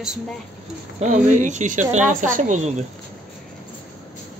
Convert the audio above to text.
Be. Ne oldu? İki iş yaptığın saçın bozuldu.